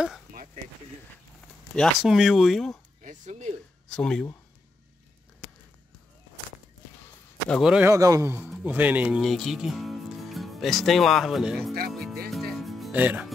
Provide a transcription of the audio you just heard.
Já sumiu aí, mano. É, sumiu. Sumiu. Agora eu vou jogar um veneninho aqui que parece que tem larva nela. Tava aí dentro, é? Era.